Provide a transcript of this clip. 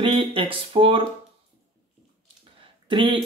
3x4 3.